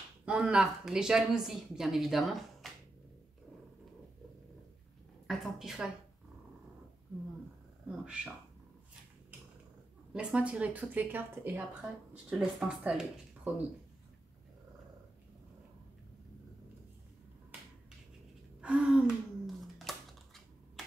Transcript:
On a les jalousies, bien évidemment. Attends, Pifly. Mon chat. Laisse-moi tirer toutes les cartes et après, je te laisse t'installer, promis.